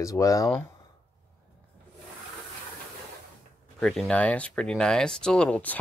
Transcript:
As well. Pretty nice, pretty nice. It's a little